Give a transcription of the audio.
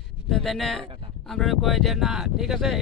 তো তাই আমরা কয় যে না ঠিক আছে।